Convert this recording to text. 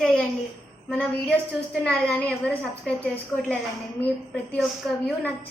చేయండి. మన వీడియోస్ చూస్తున్నారు కానీ ఎవరు సబ్స్క్రైబ్ చేసుకోవట్లేదండి. మీ ప్రతి ఒక్క వ్యూ నాకు.